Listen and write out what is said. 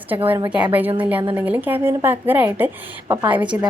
ഒക്കെ വരുമ്പോൾ ക്യാബേജ് ഒന്നും ഇല്ലാന്നുണ്ടെങ്കിലും ക്യാബേജിന് പകരമായിട്ട് പപ്പായ വെച്ച്.